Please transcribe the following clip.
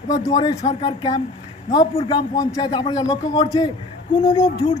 এবার দুয়ারে সরকার ক্যাম্প নবাবপুর গ্রাম পঞ্চায়েত আমরা যা লক্ষ্য করছি, কোনোরূপ ঝুট।